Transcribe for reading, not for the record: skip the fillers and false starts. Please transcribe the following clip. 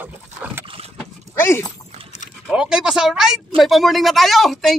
Okay. Okay pa sa alright. May pa-morning na tayo. Thank